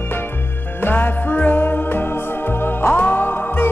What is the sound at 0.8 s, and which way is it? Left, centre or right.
Music, left.